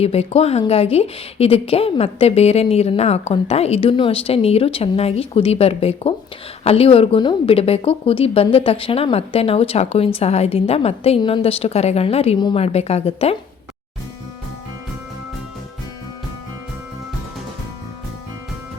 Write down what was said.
ಬೇಕು. ಹಾಗಾಗಿ ಇದಕ್ಕೆ ಮತ್ತೆ ಬೇರೆ ನೀರನ್ನು ಹಾಕ್ಕೊತ ಇದನ್ನು ಅಷ್ಟೇ ನೀರು ಚೆನ್ನಾಗಿ ಕುದಿ ಬರಬೇಕು, ಅಲ್ಲಿವರೆಗೂ ಬಿಡಬೇಕು. ಕುದಿ ಬಂದ ತಕ್ಷಣ ಮತ್ತೆ ನಾವು ಚಾಕುವಿನ ಸಹಾಯದಿಂದ ಮತ್ತೆ ಇನ್ನೊಂದಷ್ಟು ಕರೆಗಳನ್ನ ರಿಮೂವ್ ಮಾಡಬೇಕಾಗುತ್ತೆ.